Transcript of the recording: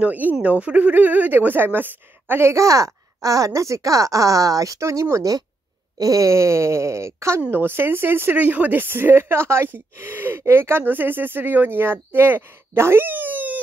陰のフルフルでございます。あれが、なぜか、人にもね、肝の先生するようです。はい。肝の先生するようにやって、大